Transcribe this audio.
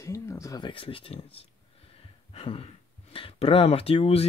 Den? Also verwechsel ich den jetzt. Bra, macht die Uzi.